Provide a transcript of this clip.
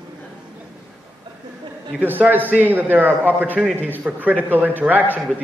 You can start seeing that there are opportunities for critical interaction with